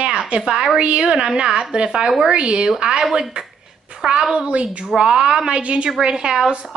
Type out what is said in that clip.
Now, if I were you, and I'm not, but if I were you, I would probably draw my gingerbread house.